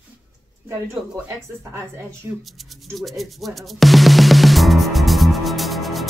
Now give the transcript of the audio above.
You got to do a little exercise as you do it as well.